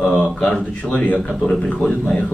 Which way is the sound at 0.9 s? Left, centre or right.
Left.